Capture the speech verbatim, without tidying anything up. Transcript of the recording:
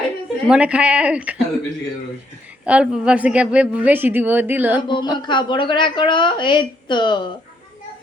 মনে খায় অল্প ভাবছে কি বেশি দিব, দিল। বৌমা খাও, বড় করে করো, এই তো।